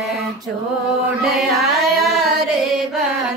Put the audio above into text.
छोड़ आया रे।